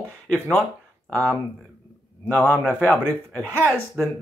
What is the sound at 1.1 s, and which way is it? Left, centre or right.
Speech, centre.